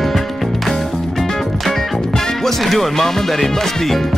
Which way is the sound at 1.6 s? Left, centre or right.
Centre.